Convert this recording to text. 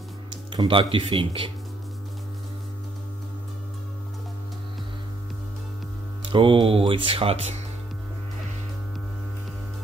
Conductive ink. Oh, it's hot.